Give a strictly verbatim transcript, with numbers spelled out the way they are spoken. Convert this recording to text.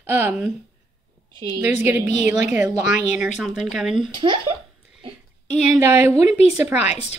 um, there's gonna She's getting older. be like a lion or something coming. And I wouldn't be surprised.